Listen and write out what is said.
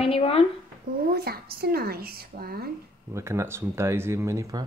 Tiny one. Oh, that's a nice one. I reckon that's from Daisy and Miniprep.